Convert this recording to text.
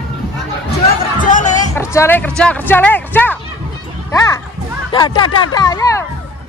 Kerja, kerja, Le. Kerja, Le, kerja, kerja, Le, kerja. Dah. Dah, dah, dah, dah, ayo.